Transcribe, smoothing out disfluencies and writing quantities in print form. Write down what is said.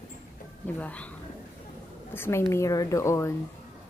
Diba? Tapos may mirror doon.